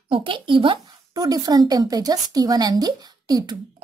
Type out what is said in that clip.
Okay, even two different temperatures T1 and the T2.